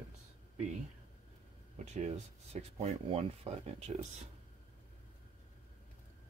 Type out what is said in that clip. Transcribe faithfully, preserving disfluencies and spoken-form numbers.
B, which is six point one five inches.